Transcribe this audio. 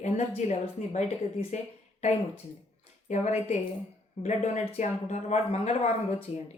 Energy లెవెల్స్ని బయటకు తీసే టైం వచ్చింది. ఎవరైతే బ్లడ్ డొనేట్ చేయాలనుకుంటున్నారో వాళ్ళు మంగళవారం రోజు చేయండి.